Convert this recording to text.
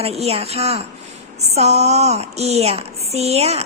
ระเอียค่ะ ซอ เอีย เสีย